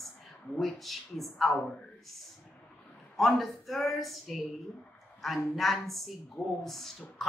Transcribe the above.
which is ours. On the Thursday, Anancy goes to